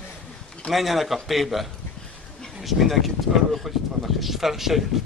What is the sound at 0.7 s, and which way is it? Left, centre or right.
Speech, centre.